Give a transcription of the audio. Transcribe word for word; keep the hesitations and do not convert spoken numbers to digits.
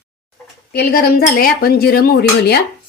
तेल गरम झालंय, आपण जिरं मोहरी घालूया.